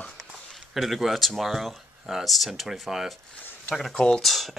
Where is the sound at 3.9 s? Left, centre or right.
Centre.